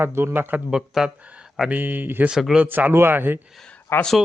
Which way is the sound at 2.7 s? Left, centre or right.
Right.